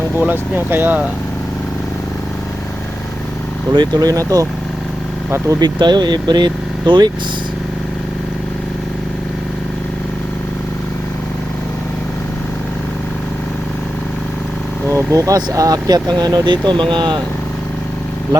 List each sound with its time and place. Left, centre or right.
0.2 s speech: right
3.8 s speech: right
5.5 s speech: right
14.8 s speech: right